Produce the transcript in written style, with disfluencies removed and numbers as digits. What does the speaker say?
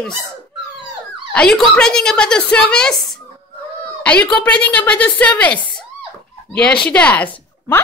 Are you complaining about the service? Are you complaining about the service? Yes, she does.